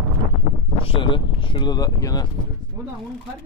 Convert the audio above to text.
Kuşları. Şurada da gene. O da onun.